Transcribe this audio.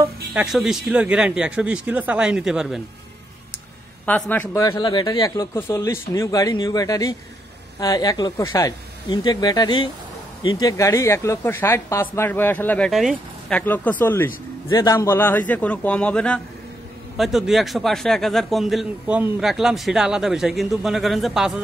120 কিলোর guarantee, 120 kilo চালাই নিতে পারবেন। 5 মাস বয়স হলো ব্যাটারি 1,40,000, নিউ গাড়ি, new battery 1,60,000, intact battery, intact গাড়ি 1,60,000, 5 মাস বয়স হলো ব্যাটারি 1,40,000। যে দাম বলা হয়েছে কোনো কম হবে না, হয়তো 200 100 500 1000 কম রাখলাম, সেটা আলাদা বিষয়, কিন্তু মনে করেন যে 5,000।